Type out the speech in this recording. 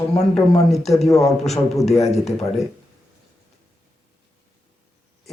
সম্মান টম্মান ইত্যাদিও অল্প স্বল্প দেওয়া যেতে পারে।